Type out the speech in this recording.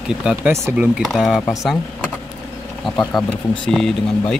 Kita tes sebelum kita pasang apakah berfungsi dengan baik.